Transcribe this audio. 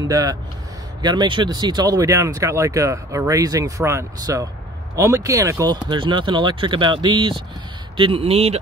And you got to make sure the seat's all the way down. It's got like a raising front. So all mechanical. There's nothing electric about these. Didn't need